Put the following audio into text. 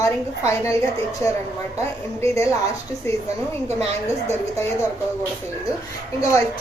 ఇంకా ఫైనల్గా తెచ్చారనమాట. ఇంటి ఇదే లాస్ట్ సీజను, ఇంకా మ్యాంగోస్ దొరుకుతాయో దొరకవో కూడా తెలియదు. ఇంకా.